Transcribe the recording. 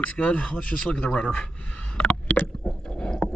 Looks good. Let's just look at the rudder.